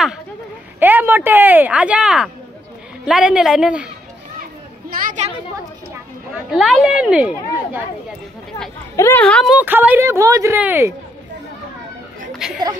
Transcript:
ए मोटे आजा, ला रे ने, ला ने, ला ले ने रे, हमू खवाई रे भोज रे।